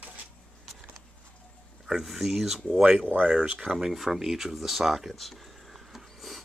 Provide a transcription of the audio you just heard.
Are these white wires coming from each of the sockets.